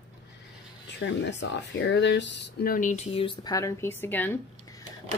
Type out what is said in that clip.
Trim this off here. There's no need to use the pattern piece again. But